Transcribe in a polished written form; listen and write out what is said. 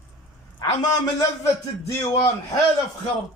عمام لذة الديوان حيل افخر.